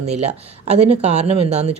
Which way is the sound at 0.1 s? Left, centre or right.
Right.